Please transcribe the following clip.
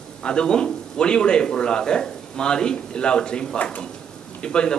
அதுவும் ஒளியுடைய பொருளாக மாறி எல்லாவற்றையும் பார்க்கும். இப்போ இந்த